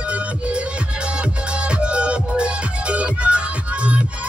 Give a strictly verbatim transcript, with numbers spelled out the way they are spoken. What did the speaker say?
(no speech)